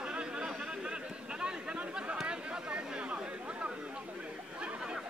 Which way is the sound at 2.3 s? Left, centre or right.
Right.